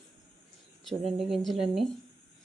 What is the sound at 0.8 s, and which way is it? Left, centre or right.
Speech, centre.